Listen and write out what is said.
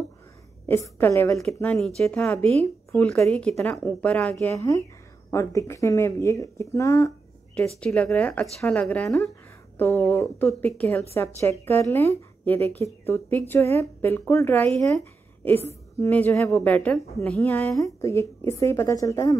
इसका लेवल कितना नीचे था, अभी फूल करिए कितना ऊपर आ गया है और दिखने में ये कितना टेस्टी लग रहा है, अच्छा लग रहा है ना। तो टूथपिक के हेल्प से आप चेक कर लें। ये देखिए टूथपिक जो है बिल्कुल ड्राई है, इसमें जो है वो बैटर नहीं आया है। तो ये इससे ही पता चलता है।